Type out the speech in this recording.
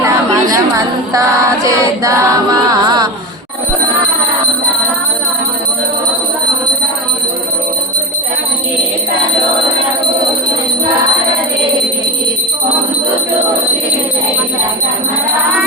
మనమంతా చేద్దామా.